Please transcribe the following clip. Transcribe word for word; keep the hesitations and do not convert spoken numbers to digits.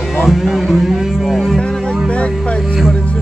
Long time. Kind of like bagpipes, but it's just.